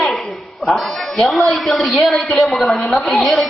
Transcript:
ಐತಿ. ಆ? ಎಲ್ಲ ಐತಿ ಅಂದ್ರೆ ಏನೈತಿಲೇ ಮಗನ, ನಿನ್ನ ಹತ್ರ ಏನೈತಿ?